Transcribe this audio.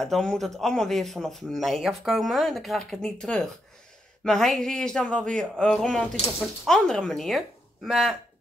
Dan moet dat allemaal weer vanaf mij afkomen. Dan krijg ik het niet terug. Maar hij is dan wel weer romantisch op een andere manier. Maar